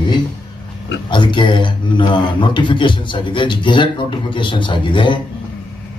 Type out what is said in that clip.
ಅದಕ್ಕೆ ನೋಟಿಫಿಕೇಶನ್ಸ್ ಆಗಿದೆ, gazette notifications ಆಗಿದೆ.